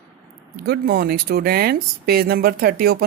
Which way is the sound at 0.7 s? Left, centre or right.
Right.